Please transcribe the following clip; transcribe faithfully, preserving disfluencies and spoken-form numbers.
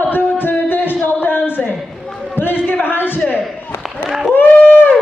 Do traditional dancing. Please give a handshake. Woo!